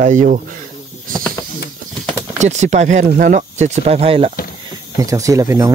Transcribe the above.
ໄດ້ຢູ່ 70 ປາຍແຜ່ນແລ້ວເນາະ 70 ປາຍແຜ່ນລະ. ນີ້ຈັ່ງຊີ້ລະພີ່ນ້ອງ.